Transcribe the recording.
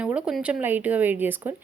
కూడా కొంచెం లైట్గా వేడి చేసుకొని.